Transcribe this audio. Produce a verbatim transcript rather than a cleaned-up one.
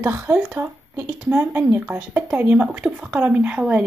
تدخلت لإتمام النقاش. التعليمة: اكتب فقرة من حوالي.